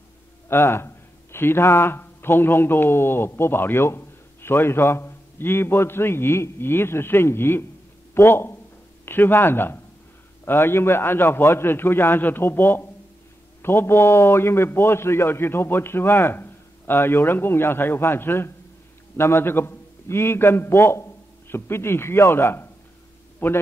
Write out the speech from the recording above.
的，其他通通都不保留。所以说，衣钵之仪，仪是圣仪，钵吃饭的，因为按照佛制，出家人是托钵，托钵，因为钵是要去托钵吃饭，有人供养才有饭吃。那么这个衣跟钵是必定需要的，不能。